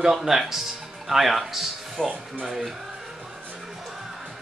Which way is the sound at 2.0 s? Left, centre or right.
Right.